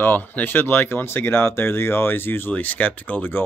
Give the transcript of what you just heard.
So they should like it once they get out there. They're always usually skeptical to go